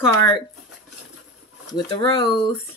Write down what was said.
Card with the rose.